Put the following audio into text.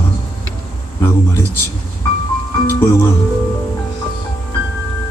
라고 말했지. 호영아.